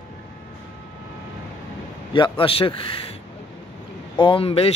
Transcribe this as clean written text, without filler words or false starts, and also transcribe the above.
Yaklaşık 15.